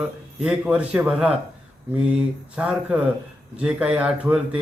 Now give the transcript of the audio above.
एक वर्षभरात मी सारखं जे काही आठवल ते.